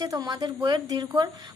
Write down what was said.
তোমাদের বইয়ের দীর্ঘ।